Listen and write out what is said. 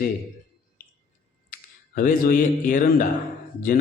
છે. હવે જોઈએ એરંડા, જેના